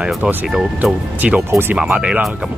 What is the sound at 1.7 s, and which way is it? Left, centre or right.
Speech, centre.